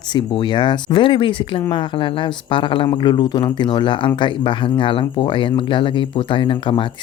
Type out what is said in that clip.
Sibuyas. Very basic lang mga kalalabs, para ka lang magluluto ng tinola. Ang kaibahan nga lang po, ayan, maglalagay po tayo ng kamatis.